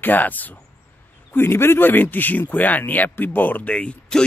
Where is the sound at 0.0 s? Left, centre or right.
Left.